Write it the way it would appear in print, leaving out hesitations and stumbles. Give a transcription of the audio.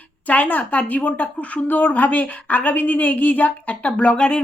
চায় না তার জীবনটা খুব সুন্দরভাবে আগামী দিনে এগিয়ে যাক। একটা ব্লগারের।